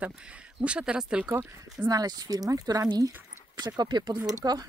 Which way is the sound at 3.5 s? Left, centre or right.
Right.